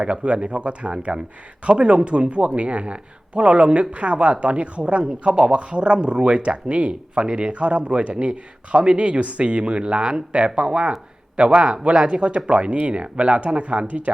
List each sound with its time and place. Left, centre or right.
0.0 s a man's voice: right